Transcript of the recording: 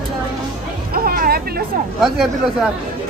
Happy Losar. हजुर, happy Losar.